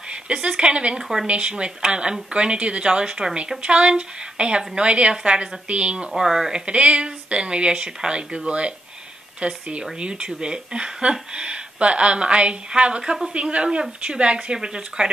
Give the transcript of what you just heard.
This is kind of in coordination with, I'm going to do the Dollar Store Makeup Challenge. I have no idea if that is a thing, or if it is, then maybe I should probably Google it to see, or YouTube it. But I have a couple things. I only have two bags here, but there's quite a